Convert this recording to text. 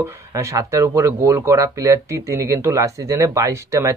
7টার উপরে গোল করা প্লেয়ারটি, তিনি কিন্তু লাস্ট সিজনে 22টা ম্যাচ।